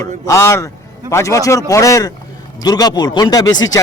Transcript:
আর 5 বছর পরের দুর্গাপুর কোনটা বেশি?